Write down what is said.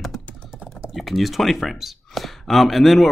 You can use 20 frames. And then what